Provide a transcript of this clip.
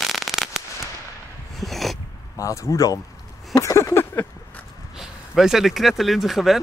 Maat, hoe dan? Wij zijn de knetterlinten gewend.